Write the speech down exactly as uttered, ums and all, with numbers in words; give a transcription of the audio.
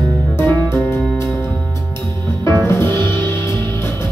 (no speech)